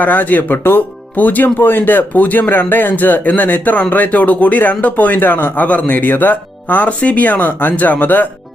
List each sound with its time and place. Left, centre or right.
0.0 s speech: left
1.1 s speech: left